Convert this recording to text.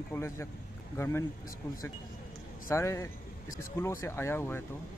College या government school से, सारे स्कूलों से आया हुआ है। तो।